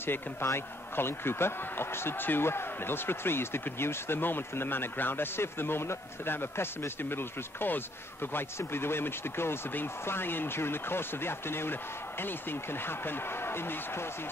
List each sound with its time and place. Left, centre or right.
0.0 s a man's voice: left